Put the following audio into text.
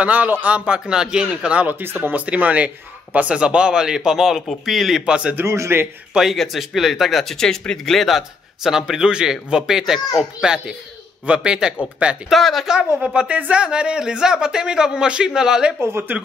Kanalu, ampak na gaming kanalu, tisto bomo streamali, pa se zabavali, pa malo popili, pa se družili, pa igrice špilali, tako da če češ prid gledat, se nam pridruži v petek ob 5. V petek ob 5. Tako da kaj bomo pa te zdaj naredili? Zdaj pa te midva bomo šibnila lepo v trgovino.